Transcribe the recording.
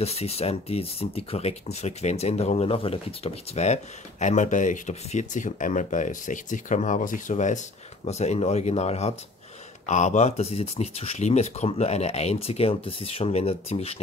Das sind die korrekten Frequenzänderungen noch, weil da gibt es, glaube ich, zwei. Einmal bei, ich glaube, 40 und einmal bei 60 km/h, was ich so weiß, was er im Original hat. Aber das ist jetzt nicht so schlimm, es kommt nur eine einzige und das ist schon, wenn er ziemlich schnell